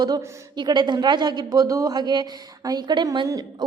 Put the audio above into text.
ಈ ಕಡೆ ಧನರಾಜ್ ಆಗಿರ್ಬೋದು, ಹಾಗೆ ಈ ಕಡೆ.